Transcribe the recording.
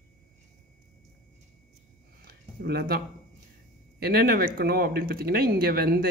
இவ்வளோதான். என்னென்ன வைக்கணும் அப்படின்னு பார்த்தீங்கன்னா, இங்கே.